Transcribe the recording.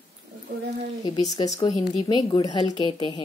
Hibiscus को हिंदी में गुड़हल कहते हैं।